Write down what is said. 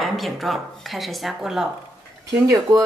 圆饼状，开始下锅捞。平底锅。